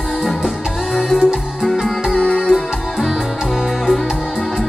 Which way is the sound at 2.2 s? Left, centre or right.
Left.